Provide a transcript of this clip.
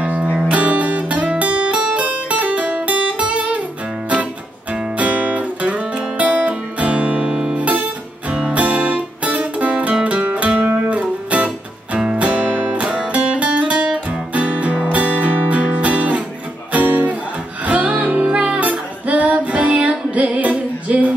Unwrap the bandages.